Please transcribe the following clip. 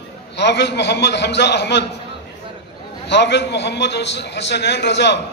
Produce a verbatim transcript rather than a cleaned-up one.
Hafiz Mohammad Hamza Ahmad, Hafiz Mohammad Hasnain Raza.